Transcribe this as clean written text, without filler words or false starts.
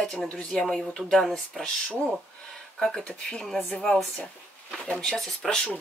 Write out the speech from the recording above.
Обязательно, друзья мои, вот у Даны спрошу, как этот фильм назывался. Прямо сейчас я спрошу.